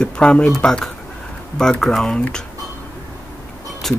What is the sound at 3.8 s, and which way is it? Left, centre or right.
Speech, centre.